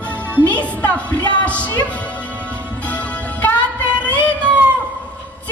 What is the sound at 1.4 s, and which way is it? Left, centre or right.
Music, centre.